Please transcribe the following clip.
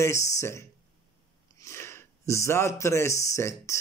Zatrese.